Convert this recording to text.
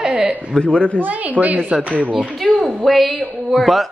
But what if his foot hits that table? You do way worse. But